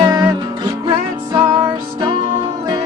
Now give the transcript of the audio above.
Regrets are stolen.